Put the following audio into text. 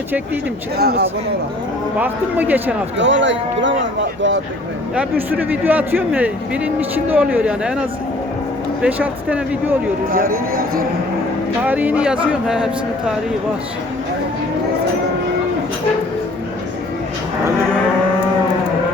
Çektiydim, çıktım mı? Abone olalım. Baktın mı geçen hafta? Ya vallahi bulamadım doğa tekmeyi. Ya bir sürü video atıyorum ya, birinin içinde oluyor yani en az 5-6 tane video oluyor ya. Tarihini yazıyor mu? Tarihini yazıyorum, he, hepsinin tarihi var.